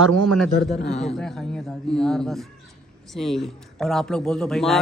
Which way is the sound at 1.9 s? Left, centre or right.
Centre.